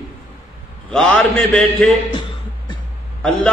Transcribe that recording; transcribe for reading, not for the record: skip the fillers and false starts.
गार में बैठे अल्लाह।